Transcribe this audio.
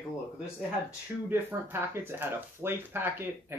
A look. This, it had two different packets. It had a flake packet and